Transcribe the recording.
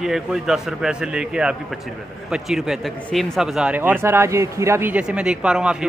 ये कोई 10 रुपए से लेके आपकी 25 रुपए तक। 25 रुपए तक सेम सा बाजार है। और सर आज खीरा भी जैसे मैं देख पा रहा हूँ आपके।